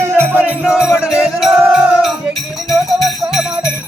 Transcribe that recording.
దెబ్బలెన్నో పడలేదురో. ఎంగిలి నోట ఒక్క మాట.